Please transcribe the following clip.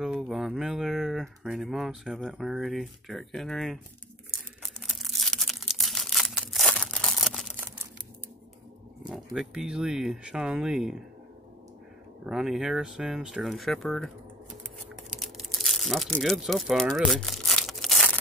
Von Miller, Randy Moss, have that one already. Derrick Henry. Vic Beasley, Sean Lee, Ronnie Harrison, Sterling Shepard. Nothing good so far, really.